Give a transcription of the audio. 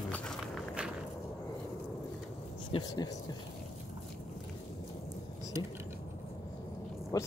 Sniff, sniff, sniff. See? What's